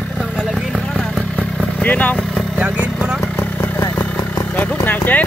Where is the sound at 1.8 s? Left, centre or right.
Centre.